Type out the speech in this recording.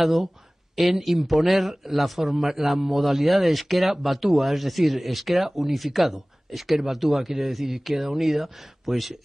En imponer la modalidad de Ezker Batua, es decir, Ezker unificado. Ezker Batua quiere decir Izquierda Unida, pues.